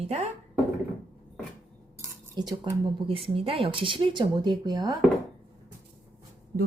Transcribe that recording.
이쪽 거 한번 보겠습니다. 역시 11.5 되고요.